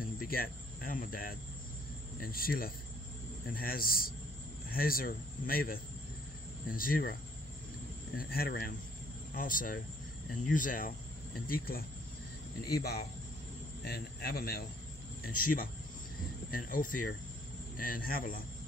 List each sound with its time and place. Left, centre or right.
0.2 s speech: left
8.2 s speech: left